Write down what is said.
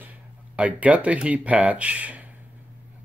I got the heat patch.